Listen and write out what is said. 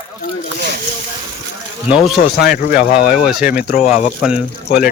960 રૂપિયા ભાવ આવ્યો છે મિત્રો આ વકલ ક્વોલિટી.